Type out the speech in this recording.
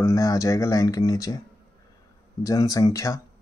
आ जाएगा लाइन के नीचे। जनसंख्या।